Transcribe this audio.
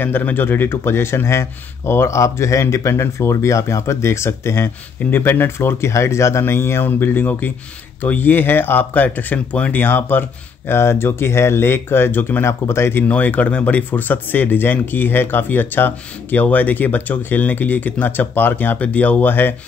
अंदर में जो ready to possession है, और आप जो है इंडिपेंडेंट फ्लोर भी आप यहाँ पर देख सकते हैं। इंडिपेंडेंट फ्लोर की हाइट ज़्यादा नहीं है उन बिल्डिंगों की। तो ये है आपका अट्रैक्शन पॉइंट यहाँ पर, जो कि है लेक, जो कि मैंने आपको बताई थी 9 एकड़ में बड़ी फुर्सत से डिज़ाइन की है, काफ़ी अच्छा किया हुआ है। देखिए बच्चों के खेलने के लिए कितना अच्छा पार्क यहाँ पे दिया हुआ है।